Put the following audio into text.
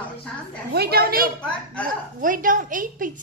We don't eat pizza.